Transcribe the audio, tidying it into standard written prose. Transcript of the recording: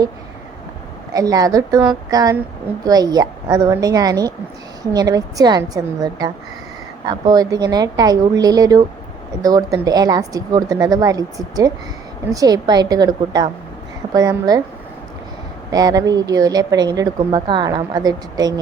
എല്ലാതും ഇട്ട് നോക്കാൻ എനിക്ക് വയ്യ, അതുകൊണ്ട് ഞാൻ ഇങ്ങനെ വെച്ച് കാണിച്ചു തന്നത് കേട്ടോ. അപ്പോൾ ഇതിങ്ങനെ ടൈ ഉള്ളിലൊരു ഇത് കൊടുത്തിട്ടുണ്ട്, എലാസ്റ്റിക് കൊടുത്തിട്ടുണ്ട്. അത് വലിച്ചിട്ട് ഇങ്ങനെ ഷേപ്പായിട്ട് കിടക്കും കേട്ടോ. അപ്പോൾ നമ്മൾ വേറെ വീഡിയോയിൽ എപ്പോഴെങ്കിലും എടുക്കുമ്പോൾ കാണാം അതിട്ടിട്ട്.